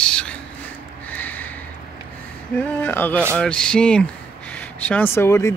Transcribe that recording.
آقا آرشین، شانس آوردی.